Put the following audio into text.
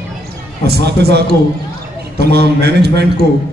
असातिज़ा को, तमाम मैनेजमेंट को।